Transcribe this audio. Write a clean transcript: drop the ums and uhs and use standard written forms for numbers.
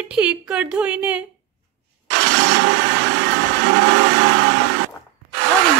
ठीक कर दो इन्हें।